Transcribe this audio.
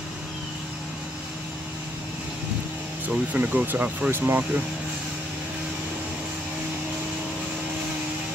So we finna go to our first marker.